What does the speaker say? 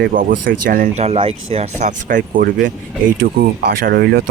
অবশ্যই চ্যানেলটা like, share, subscribe করবে, এইটুকু আশা রইল।